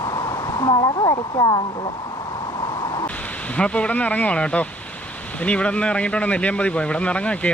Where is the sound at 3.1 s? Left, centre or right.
Left.